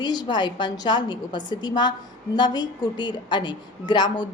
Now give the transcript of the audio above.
ગિરીશભાઈ પંચાલની ઉપસ્થિતિમાં નવી કુટીર અને ગ્રામોદ્યોગ.